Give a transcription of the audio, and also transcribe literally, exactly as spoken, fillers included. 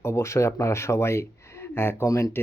অবশ্যই আপনারা সবাই কমেন্টে।